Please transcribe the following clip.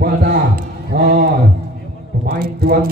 Pada pemain tuan.